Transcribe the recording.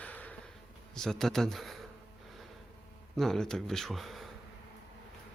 Za ten. No ale tak wyszło.